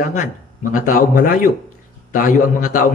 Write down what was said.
Mga taong malayo. Tayo ang mga taong